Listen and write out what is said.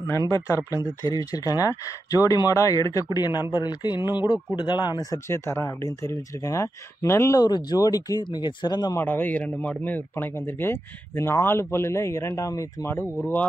நண்பர் தரப்புலேருந்து தெரிவிச்சிருக்காங்க. ஜோடி மாடாக எடுக்கக்கூடிய நண்பர்களுக்கு இன்னும் கூட கூடுதலாக அனுசரிச்சே தரேன் அப்படின்னு தெரிவிச்சிருக்காங்க. நல்ல ஒரு ஜோடிக்கு மிக சிறந்த மாடாகவே இரண்டு மாடுமே விற்பனைக்கு வந்திருக்கு. இது 4 பல்லில் இரண்டாம் ஈத்து மாடு. ஒரு வாரம்.